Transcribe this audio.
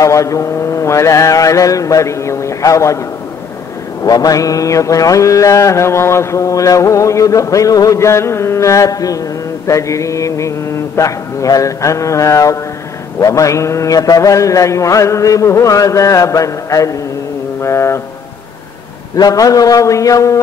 حرج ولا على المريض حرج، ومن يطع الله ورسوله يدخله جنات تجري من تحتها الأنهار، ومن يتول يعذبه عذابا أليما. لقد رضي الله.